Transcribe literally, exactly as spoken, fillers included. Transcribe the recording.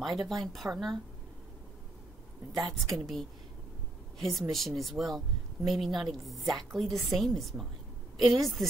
My divine partner, that's gonna be his mission as well. Maybe not exactly the same as mine. It is the